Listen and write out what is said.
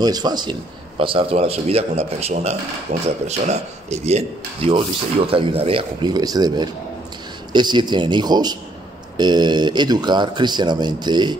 No es fácil pasar toda su vida con una persona, con otra persona. Y bien, Dios dice, yo te ayudaré a cumplir ese deber. Y si tienen hijos, educar cristianamente.